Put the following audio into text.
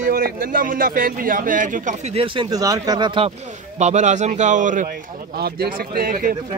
और एक नन्ना मुन्ना फैन भी यहाँ पे है जो काफ़ी देर से इंतज़ार कर रहा था बाबर आज़म का। और आप देख सकते हैं कि।